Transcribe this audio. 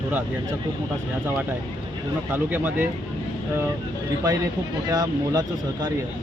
थोरात यांचा खूप मोठा सिंहाचा वाटा आहे. पूर्ण तालुक्यामध्ये रिपाईने खूप मोठ्या मोलाचं सहकार्य.